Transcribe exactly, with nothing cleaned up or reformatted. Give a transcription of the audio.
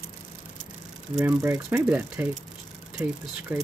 The rim brakes. Maybe that tape, tape is scraped.